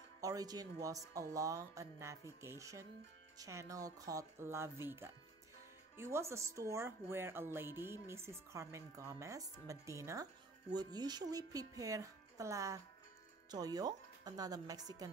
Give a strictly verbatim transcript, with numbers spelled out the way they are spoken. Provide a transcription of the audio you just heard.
Origin was along a navigation channel called La Viga. It was a store where a lady, Missus Carmen Gomez Medina, would usually prepare tlacoyo, another Mexican.